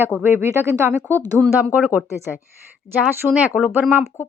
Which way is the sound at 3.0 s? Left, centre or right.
Centre.